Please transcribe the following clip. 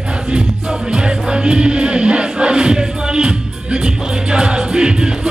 Yes Mani, yes Mani, yes Mani. L'équipe en décalage,